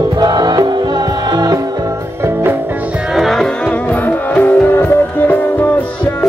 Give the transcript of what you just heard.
シャンバラ僕らのシャ。